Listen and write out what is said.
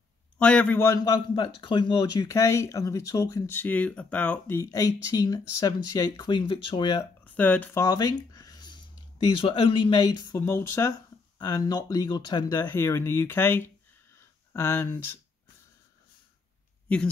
Hi everyone, welcome back to Coin World UK. I'm going to be talking to you about the 1878 Queen Victoria third farthing. These were only made for Malta and not legal tender here in the UK. And you can